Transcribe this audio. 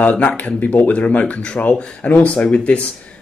That can be bought with a remote control, and also with this.